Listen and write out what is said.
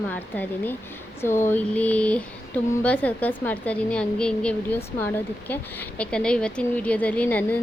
ಮಾಡ್ತಾಯಿದ್ದೀನಿ. ಸೊ ಇಲ್ಲಿ ತುಂಬ ಸರ್ಕಸ್ ಮಾಡ್ತಾಯಿದ್ದೀನಿ ಹಂಗೆ ಹಿಂಗೆ ವಿಡಿಯೋಸ್ ಮಾಡೋದಕ್ಕೆ. ಯಾಕಂದರೆ ಇವತ್ತಿನ ವಿಡಿಯೋದಲ್ಲಿ ನಾನು.